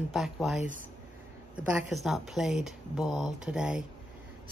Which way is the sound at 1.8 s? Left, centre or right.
Centre.